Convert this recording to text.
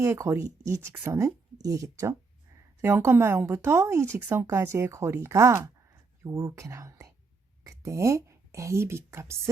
거리, 이 직선은 얘겠죠. 0,0부터 이 직선까지의 거리가 요렇게 나온대. 그때 AB 값은.